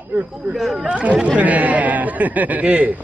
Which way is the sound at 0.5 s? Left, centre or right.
Centre.